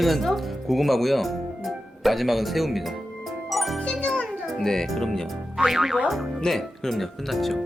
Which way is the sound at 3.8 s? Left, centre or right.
Left.